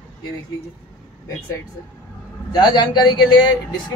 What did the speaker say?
ये देख लीजिए बैक साइड से। ज़्यादा जानकारी के लिए डिस्क्रिप्शन।